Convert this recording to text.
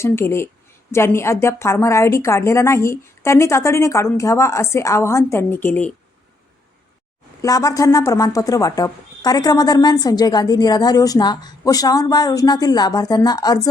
केले. ज्यांनी अद्याप फार्मर ID काढलेला नाही, त्यांनी तातडीने काढून घ्यावा, असे आवाहन त्यांनी केले. लाभार्थ्यांना प्रमाणपत्र वाटप. कार्यक्रमादरम्यान संजय गांधी निराधार योजना व श्रावणबाळ योजनातील लाभार्थ्यांना अर्ज.